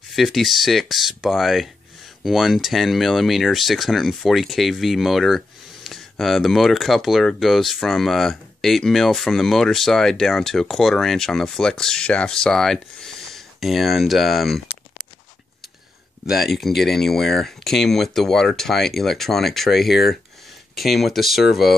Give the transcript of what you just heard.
56 by 110 millimeter, 640 kV motor. The motor coupler goes from 8 mil from the motor side down to a quarter inch on the flex shaft side, and that you can get anywhere. Came with the watertight electronic tray here. Came with the servo.